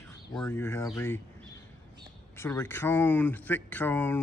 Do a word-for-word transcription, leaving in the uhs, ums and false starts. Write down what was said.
where you have a sort of a cone, thick cone.